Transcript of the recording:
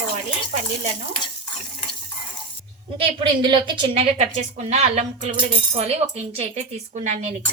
పల్లీలను. ఇంకా ఇప్పుడు ఇందులోకి చిన్నగా కట్ చేసుకున్న అల్లం ముక్కలు కూడా వేసుకోవాలి. 1 ఇంచు అయితే తీసుకున్నాను నేను.